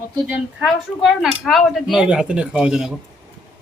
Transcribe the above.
কতজন খাওয়া শুরু করো না, খাও ওটা দিয়ে। না, হাতে নিয়ে খাওয়া যায় না গো।